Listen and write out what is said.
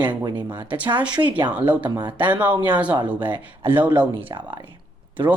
ငန်းခွင်တွေမှာတခြားရွှေ့ပြောင်းအလုပ်သမားသန်းပေါင်းများစွာလိုပဲအလုပ်လုပ်နေကြပါတယ်။သူတို့